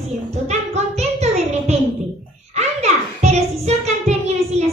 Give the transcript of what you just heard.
Siento tan contento de repente. Anda, pero si son Cantanieves y la